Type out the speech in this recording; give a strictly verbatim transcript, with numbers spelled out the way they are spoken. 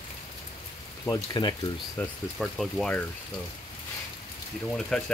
Plug connectors. That's the spark plug wires. So you don't want to touch that.